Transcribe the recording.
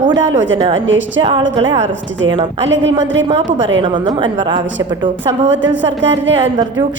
ഗൂഢാലോചന അന്വേഷിച്ച് ആളുകളെ അറസ്റ്റ് ചെയ്യണം, അല്ലെങ്കിൽ മന്ത്രി മാപ്പ് പറയണമെന്നും അൻവർ ആവശ്യപ്പെട്ടു. സംഭവത്തിൽ സർക്കാരിനെ അൻവർ രൂക്ഷ